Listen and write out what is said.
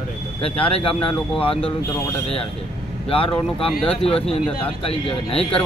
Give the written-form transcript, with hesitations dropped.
કે ચારેય ગામના લોકો આંદોલન કરવા માટે તૈયાર છે. જો આ રોડનું કામ 10 દિવસની અંદર તાત્કાલિક નહીં કરવા.